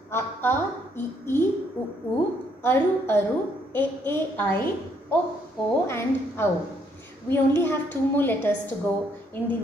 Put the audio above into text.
A, A, E, E, U, U, Aru, Aru, A, A, I, O, O and Au. We only have two more letters to go in the